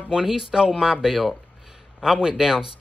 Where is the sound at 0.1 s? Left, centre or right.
Centre.